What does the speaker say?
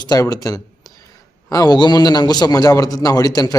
ಸುಸ್ತಾಗ್ಬಿಡ್ತೇನೆ. ಹಾಂ, ಹೋಗೋ ಮುಂದೆ ನನಗೂ ಸ್ವಲ್ಪ ಮಜಾ ಬರ್ತೈತೆ, ನಾ ಹೊಡಿತೇನೆ.